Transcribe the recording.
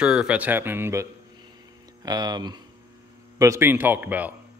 Sure if that's happening, but it's being talked about.